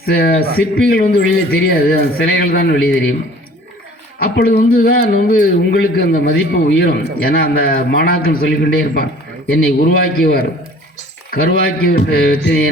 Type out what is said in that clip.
சிற்பிகள் வந்து வெளியே தெரியாது, அந்த சிலைகள் தான் வெளியே தெரியும். அப்பொழுது வந்து தான் வந்து உங்களுக்கு அந்த மதிப்பு உயரும். ஏன்னா அந்த மாணாக்கன் சொல்லிக்கொண்டே இருப்பான், என்னை உருவாக்கியவர் கருவாக்கியவர்.